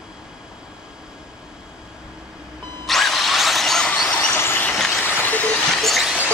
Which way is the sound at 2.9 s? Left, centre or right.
Centre.